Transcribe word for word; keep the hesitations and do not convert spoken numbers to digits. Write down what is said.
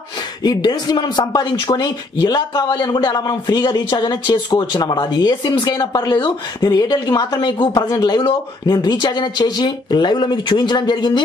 ఈ డెన్స్ ని మనం సంపాదించుకొని ఎలా కావాలి అనుకుంటే అలా మనం ఫ్రీగా రీఛార్జ్ అనేది చేసుకోవచ్చు అనమాట. అది ఏ సిమ్స్ అయినా పర్లేదు. నేను ఎయిర్టెల్ కి మాత్రమే మీకు ప్రజెంట్ లైవ్ లో నేను రీఛార్జ్ అనేది చేసి లైవ్ లో మీకు చూపించడం జరిగింది.